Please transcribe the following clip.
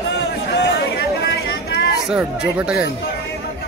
Serve, Jobert again.